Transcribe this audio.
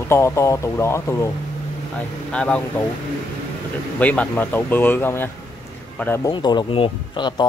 To to tụ đỏ tụ đồ. Đây, hai ba con tụ vi mạch mà tụ bự bự không nha. Và đây bốn tụ lọc nguồn rất là to.